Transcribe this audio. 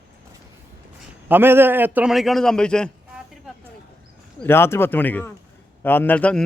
അമ്മ, ഇത് എത്ര മണിക്കാണ് സംഭവിച്ചത്? രാത്രി 10 മണിക്ക്. അന്നലത്തെ.